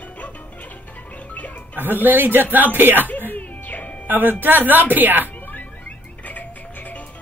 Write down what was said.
I was literally just up here! I was just up here!